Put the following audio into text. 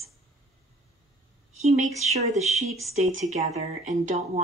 He makes sure the sheep stay together and don't